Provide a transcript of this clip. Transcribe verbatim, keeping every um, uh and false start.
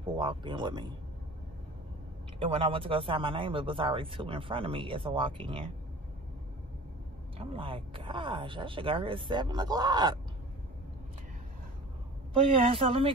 Walked in with me. And when I went to go sign my name, it was already two in front of me as a walk-in. I'm like, gosh, I should go here at seven o'clock. But yeah, so let me